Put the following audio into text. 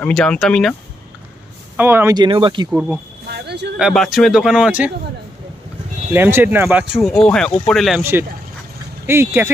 আমি জানতামই না, আবার আমি জেনেও বা কী করবো। বাথরুমের দোকানও আছে, ল্যাম্পশেড না বাথরুম, ও হ্যাঁ ওপরে ল্যাম্পশেড। এই ক্যাফে।